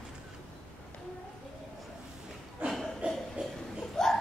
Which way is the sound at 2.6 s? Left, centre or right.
Right.